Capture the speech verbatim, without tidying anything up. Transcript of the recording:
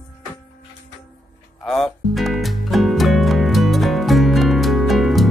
Oke.